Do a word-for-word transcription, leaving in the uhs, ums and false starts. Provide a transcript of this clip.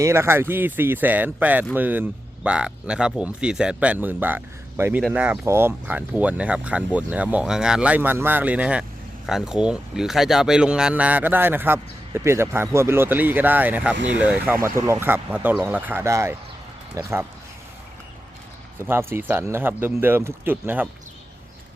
นี้ราคาอยู่ที่ สี่แสนแปดหมื่น บาทนะครับผม สี่แสนแปดหมื่น บาท ใบมีดด้านหน้าพร้อมผ่านพวนนะครับคันบนนะครับเหมาะกับงานไล่มันมากเลยนะฮะคานโค้ง หรือใครจะเอาไปลงงานนาก็ได้นะครับ จะเปลี่ยนจากผานพวนเป็นโรตารี่ก็ได้นะครับ นี่เลยเข้ามาทดลองขับมาต่อรองราคาได้ นะครับ สภาพสีสันนะครับ เดิมๆทุกจุดนะครับ